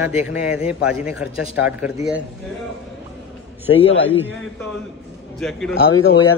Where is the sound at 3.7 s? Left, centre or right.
Left.